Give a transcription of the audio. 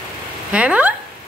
है ना?